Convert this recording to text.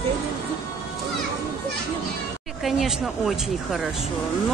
Конечно, очень хорошо, но